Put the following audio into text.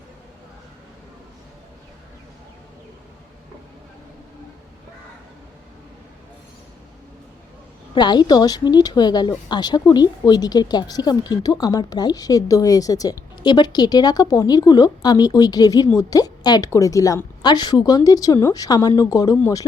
প্রায় 10 মিনিট হয়ে গেল। আশা করি ওই দিকের ক্যাপসিকাম কিন্তু আমার প্রায় সেদ্ধ হয়ে এসেছে। এবার কেটে রাখা পনিরগুলো আমি ওই গ্রেভির মধ্যে অ্যাড করে দিলাম। আর সুগন্ধের জন্য সামান্য গরম মশলা।